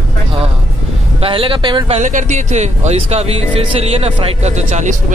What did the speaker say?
हाँ, पहले का पेमेंट पहले कर दिए थे और इसका अभी फिर से लिए ना फ्राइट का, तो 40 रुपये।